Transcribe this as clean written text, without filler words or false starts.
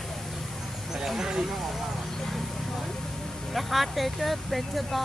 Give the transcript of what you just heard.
นะคะเตเจอร์เป็นเชอร์บ